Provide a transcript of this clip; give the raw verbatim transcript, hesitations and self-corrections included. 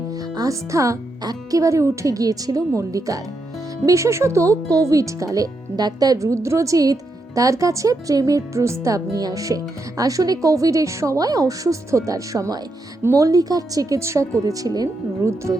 আস্থা একেবারে উঠে গিয়েছিল মল্লিকার। বিশেষত কোভিড কালে ডাক্তার রুদ্রজিৎ তার কাছে প্রেমের প্রস্তাব নিয়ে আসে। আসলে কোভিডের সময়, অসুস্থতার সময় মল্লিকার চিকিৎসা করেছিলেন রুদ্র।